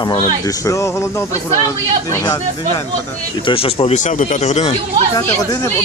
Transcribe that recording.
Вони дійшли? До головного прокурора Дем'яненка. Да. І той щось пообіцяв до 5 години? До 5 години.